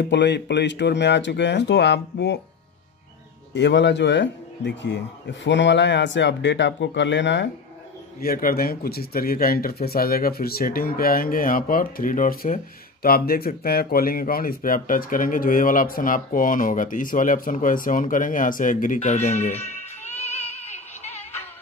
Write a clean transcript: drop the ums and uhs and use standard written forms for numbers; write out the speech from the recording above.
Play store में आ चुके हैं। तो आपको ये वाला जो है देखिए ये फ़ोन वाला, यहाँ से अपडेट आपको कर लेना है। क्लियर कर देंगे, कुछ इस तरीके का इंटरफेस आ जाएगा। फिर सेटिंग पे आएंगे, यहाँ पर 3 डॉट से तो आप देख सकते हैं कॉलिंग अकाउंट, इस पर आप टच करेंगे, जो ये वाला ऑप्शन आपको ऑन होगा तो इस वाले ऑप्शन को ऐसे ऑन करेंगे, यहाँ से एग्री कर देंगे।